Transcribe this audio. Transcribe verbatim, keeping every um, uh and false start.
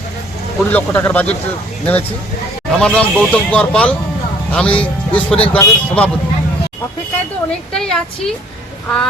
কুড়ি লক্ষ টাকার বাজেট নেমেছি। আমার নাম গৌতম কুমার পাল, আমি স্পোর্টিং ক্লাবের সভাপতি। অপেক্ষায় তো অনেকটাই আছি। আর।